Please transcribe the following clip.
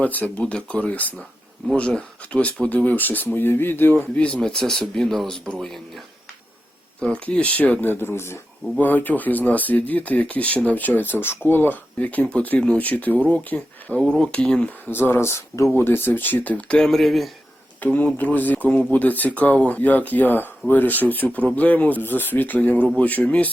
Буде корисна. Може, хтось, подивившись моє відео, візьме це собі на озброєння. Так, і ще одне, друзі. У багатьох із нас є діти, які ще навчаються в школах, яким потрібно вчити уроки, а уроки їм зараз доводиться вчити в темряві. Тому, друзі, кому буде цікаво, як я вирішив цю проблему з освітленням робочого місця,